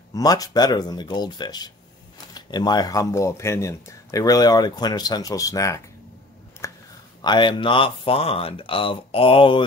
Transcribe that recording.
Much better than the Goldfish, in my humble opinion. They really are the quintessential snack. I am not fond of all